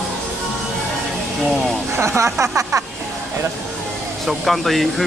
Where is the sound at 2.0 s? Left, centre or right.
Right.